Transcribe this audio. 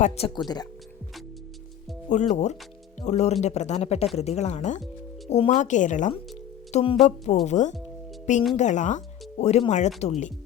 പച്ചക്കുതിര. ഉള്ളൂറിന്റെ പ്രധാനപ്പെട്ട കൃതികളാണ് ഉമാകേരളം, തുമ്പപ്പൂവ്, പിങ്കള, ഒരു മഴത്തുള്ളി.